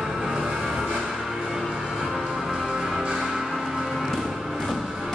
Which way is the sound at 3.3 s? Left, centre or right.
Centre.